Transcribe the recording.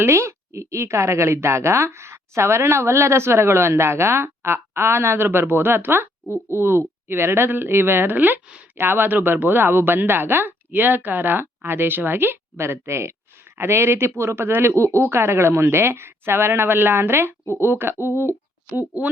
ಈ ಕಾರಗಳಿದ್ದಾಗ ಸವರ್ಣವಲ್ಲದ ಸ್ವರಗಳು ಅಂದಾಗ ಅ ಆನಾದರೂ ಬರ್ಬೋದು ಅಥವಾ ಉ ಊ, ಇವೆರಡರಲ್ಲಿ ಯಾವಾದರೂ ಬರ್ಬೋದು. ಅವು ಬಂದಾಗ ಯಕಾರ ಆದೇಶವಾಗಿ ಬರುತ್ತೆ. ಅದೇ ರೀತಿ ಪೂರ್ವಪದದಲ್ಲಿ ಉ ಊಕಾರಗಳ ಮುಂದೆ ಸವರ್ಣವಲ್ಲ ಅಂದರೆ ಉ ಊ ಕ ಉ ಉ.